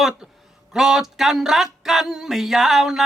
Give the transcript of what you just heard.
โกรธกันรักกันไม่ยาวนาน